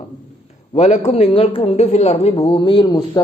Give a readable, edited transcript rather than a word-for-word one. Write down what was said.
വലക്കും നിങ്ങൾക്കുണ്ട്, ഫിൽ അർളി ഭൂമിയിൽ.